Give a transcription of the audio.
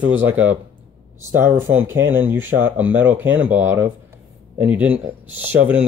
It was like a styrofoam cannon you shot a metal cannonball out of, and you didn't shove it in.